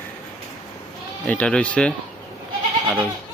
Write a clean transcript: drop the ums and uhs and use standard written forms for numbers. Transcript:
এটা রয়েছে আর ওই।